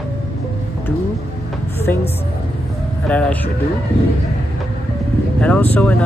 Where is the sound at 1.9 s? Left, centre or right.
Centre.